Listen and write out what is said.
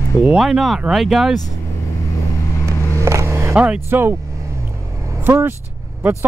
Why not, right guys? All right, so first, let's